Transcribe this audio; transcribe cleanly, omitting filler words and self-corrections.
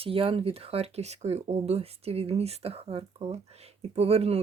Росіян від Харківської області, від міста Харкова і повернути.